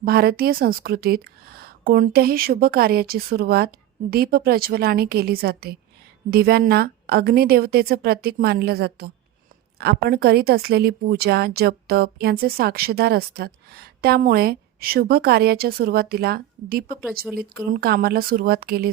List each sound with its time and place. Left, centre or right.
0.0 s a woman's voice: right